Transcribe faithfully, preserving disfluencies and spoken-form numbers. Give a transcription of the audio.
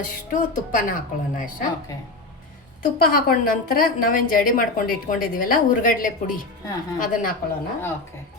ಅಷ್ಟು ತುಪ್ಪನ ಹಾಕೊಳ್ಳೋಣ ಆಶಾ. ಓಕೆ. ತುಪ್ಪ ಹಾಕೊಂಡ ನಂತರ ನಾವೇನು ಜಡಿ ಮಾಡ್ಕೊಂಡು ಇಟ್ಕೊಂಡಿದೀವಲ್ಲ ಹುರ್ಗಡ್ಲೆ ಪುಡಿ, ಹಾಂ ಹಾಂ ಅದನ್ನ ಹಾಕೊಳ್ಳೋಣ. ಓಕೆ.